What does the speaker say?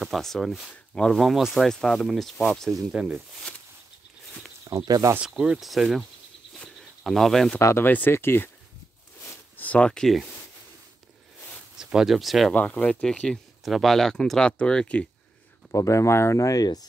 Passou, né? Agora vamos mostrar a estrada municipal para vocês entenderem. É um pedaço curto, vocês viram? A nova entrada vai ser aqui. Só que você pode observar que vai ter que trabalhar com trator aqui. O problema maior não é esse.